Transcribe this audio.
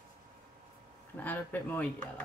Can add a bit more yellow.